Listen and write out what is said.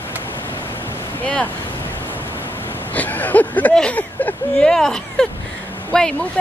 Yeah. Yeah. Yeah. Wait, move back.